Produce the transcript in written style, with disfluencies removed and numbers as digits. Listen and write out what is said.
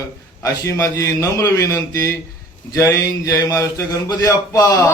अशी माझी नम्र विनंती. जय हिंद, जय महाराष्ट्र, गणपती अप्पा.